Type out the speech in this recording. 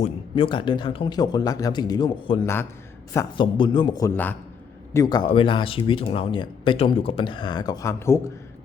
มีโอกาสเดินทางท่องเที่ยวกับคนรักหรือทำสิ่งดีร่วมกับคนรัก สะสมบุญร่วมกับคนรัก ดีกว่าเวลาชีวิตของเราเนี่ยไปจมอยู่กับปัญหากับความทุกข์